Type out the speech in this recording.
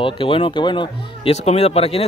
Oh, qué bueno, qué bueno. ¿Y esa comida para quién es?